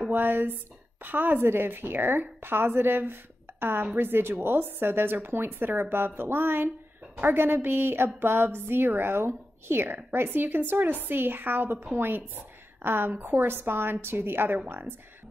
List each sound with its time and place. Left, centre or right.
0.1 s a woman's voice: right
12.4 s a sound: right
13.1 s a woman's voice: right